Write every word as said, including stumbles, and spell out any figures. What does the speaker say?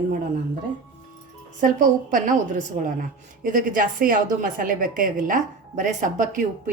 ಏನು ಮಾಡೋಣ ಅಂದರೆ ಸ್ವಲ್ಪ ಉಪ್ಪನ್ನು ಉದುರಿಸ್ಕೊಳ್ಳೋಣ. ಇದಕ್ಕೆ ಜಾಸ್ತಿ ಯಾವುದು ಮಸಾಲೆ ಬೇಕಾಗಿಲ್ಲ, ಬರೀ ಸಬ್ಬಕ್ಕಿ ಉಪ್ಪು.